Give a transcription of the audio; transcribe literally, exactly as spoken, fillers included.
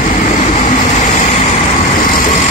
(no speech)